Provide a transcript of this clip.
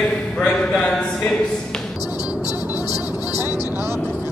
Breakdance hips.